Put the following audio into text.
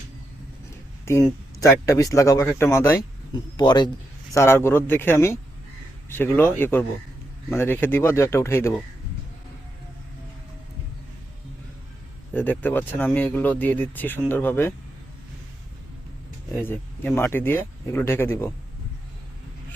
3-4টা বীজ লাগাবো এক একটা মাদায়। পরে চারার গ্রোথ দেখে আমি সেগুলো ইয়ে করব, মানে রেখে দিব, দু একটা উঠিয়ে দেবো। দেখতে পাচ্ছেন আমি এগুলো দিয়ে দিচ্ছি সুন্দরভাবে। এই যে মাটি দিয়ে এগুলো ঢেকে দিব।